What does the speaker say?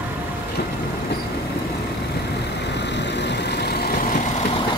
(no speech)